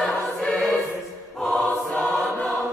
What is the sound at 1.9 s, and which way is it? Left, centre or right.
Choir, centre.